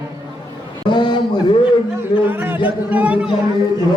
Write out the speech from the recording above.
ઓમ હ્રીં ક્લીં.